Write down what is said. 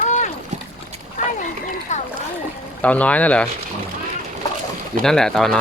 พ่อไหนกินเต่าน้อยอยู่ เต่าน้อยนั่นเหรอ อยู่นั่นแหละเต่าน้อย